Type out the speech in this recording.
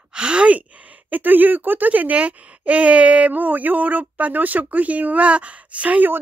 はい。ということでね、もうヨーロッパの食品はさよう。